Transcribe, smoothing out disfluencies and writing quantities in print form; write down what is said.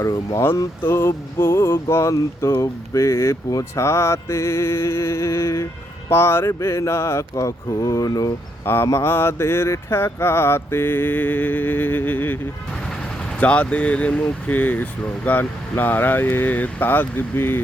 মন্তব্য গন্তব্যে পৌঁছাতে পারবে না কখনো আমাদের ঠেকাতে। যাদের মুখে স্লোগান নারায়ে তাকবীর।